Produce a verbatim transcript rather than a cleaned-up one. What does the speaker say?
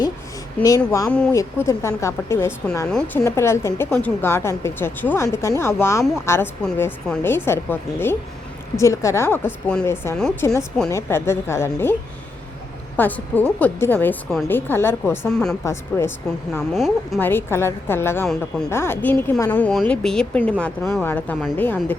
నేను వాము ఎక్కువ తింటాను కాబట్టి వేసుకున్నాను. చిన్నపిల్లలు తింటే కొంచెం ఘాటు అనిపించవచ్చు, అందుకని ఆ వాము అర స్పూన్ వేసుకోండి, సరిపోతుంది. జీలకర్ర ఒక స్పూన్ వేసాను, చిన్న స్పూనే, పెద్దది కాదండి. పసుపు కొద్దిగా వేసుకోండి, కలర్ కోసం మనం పసుపు వేసుకుంటున్నాము, మరి కలర్ తెల్లగా ఉండకుండా. దీనికి మనం ఓన్లీ బియ్యం పిండి మాత్రమే వాడతామండి, అందుకే.